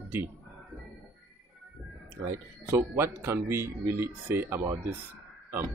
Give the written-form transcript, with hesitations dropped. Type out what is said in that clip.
D. Right? So what can we really say about this?